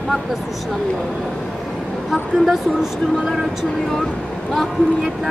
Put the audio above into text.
Yapmakla suçlanıyordu. Hakkında soruşturmalar açılıyor, mahkumiyetler.